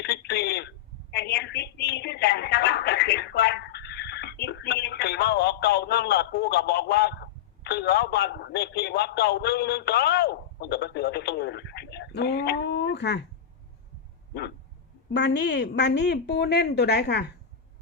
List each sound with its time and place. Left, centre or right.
0.0 s telephone: left
1.1 s a sound: left
7.6 s a man's voice: left
15.1 s a woman's voice: left